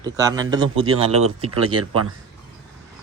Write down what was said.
കാരണം എന്റെതും പുതിയ നല്ല വൃത്തിക്കുള്ള ചെരുപ്പാണ്.